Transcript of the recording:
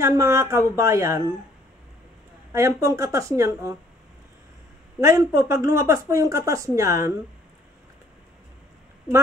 Yan mga kababayan, ayan po ang katas niyan, oh. Ngayon po, pag lumabas po yung katas niyan,